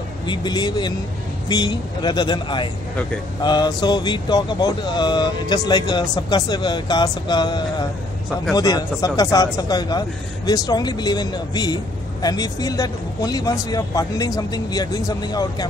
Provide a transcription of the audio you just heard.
We believe in we rather than I. Okay. So we talk about just like Sabka Sabka Modi, Sabka Saath, Sabka Vikas. We strongly believe in we, and we feel that only once we are partnering something, we are doing something, our